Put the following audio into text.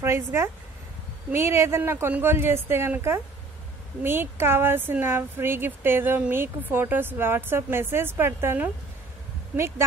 ప్రైస్గా. మీరు ఏదన్నా కొనుగోలు చేస్తే కనుక మీకు కావాల్సిన ఫ్రీ గిఫ్ట్ ఏదో మీకు photos WhatsApp message పెడతాను. మీకు.